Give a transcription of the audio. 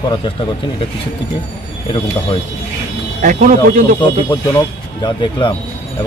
করার চেষ্টা করছেন, এটা কিসের থেকে এরকমটা হয়েছে। এখনো পর্যন্ত বিপজ্জনক যা দেখলাম।